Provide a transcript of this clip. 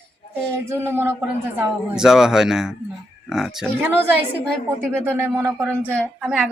এর জন্য মনে করেন যে যাওয়া হয় যাওয়া হয় না। না। আচ্ছা। এখানেও যাইছি ভাই প্রতিবেদনে, মনে করেন যে আমি।